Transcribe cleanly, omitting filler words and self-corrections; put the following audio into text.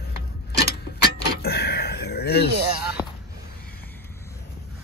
There it is. Yeah.